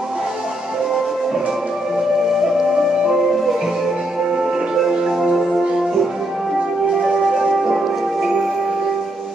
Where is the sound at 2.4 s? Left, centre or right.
Centre.